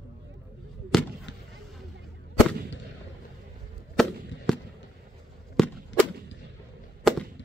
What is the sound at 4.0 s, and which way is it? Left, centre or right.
Fireworks, centre.